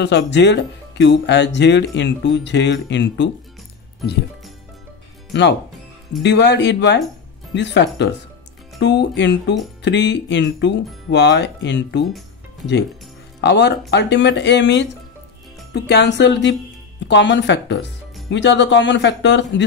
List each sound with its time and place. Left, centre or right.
0.0 s speech: left
5.3 s speech: left
13.4 s speech: left